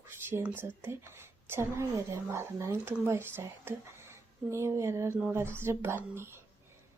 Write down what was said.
ಖುಷಿ ಅನಿಸುತ್ತೆ. ಚೆನ್ನಾಗಿದೆ ಮಾತ್ರ, ನನಗೆ ತುಂಬ ಇಷ್ಟ ಆಯಿತು. ನೀವು ಯಾರಾದ್ರು ನೋಡೋದಿದ್ರೆ ಬನ್ನಿ.